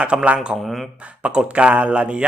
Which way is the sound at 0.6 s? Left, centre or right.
Centre.